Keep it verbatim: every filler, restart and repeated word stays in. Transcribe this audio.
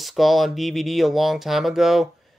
Skull on D V D a long time ago.